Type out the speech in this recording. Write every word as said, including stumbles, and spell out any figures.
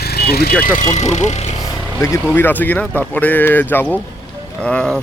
প্রবীরকে একটা ফোন করব, দেখি প্রবীর আছে কিনা, তারপরে যাব।